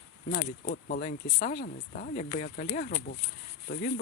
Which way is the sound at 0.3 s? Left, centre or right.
Left.